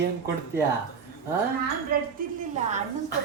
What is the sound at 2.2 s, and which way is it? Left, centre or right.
Speech, right.